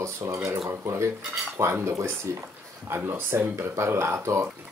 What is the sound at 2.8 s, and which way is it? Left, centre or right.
Speech, right.